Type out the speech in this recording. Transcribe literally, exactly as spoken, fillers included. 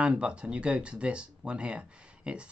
Button, you go to this one here. It's